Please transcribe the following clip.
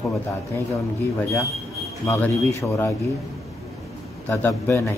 को बताते हैं कि उनकी वजह मगरिबी शोरा की ततब्बे नहीं।